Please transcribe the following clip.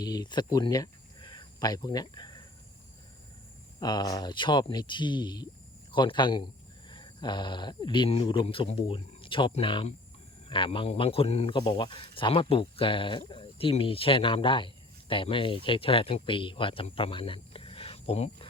สกุลเนี้ย ไปพวกเนี้ย ชอบในที่ค่อนข้าง ดินอุดมสมบูรณ์ ชอบน้ำ บางคนก็บอกว่าสามารถปลูก ที่มีแช่น้ำได้ แต่ไม่ใช่แช่ทั้งปีว่าประมาณนั้น ผม